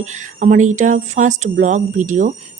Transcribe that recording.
আমার এইটা first blog video.